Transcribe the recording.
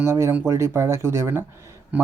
দামে এরকম কোয়ালিটির পায়রা কেউ দেবে না।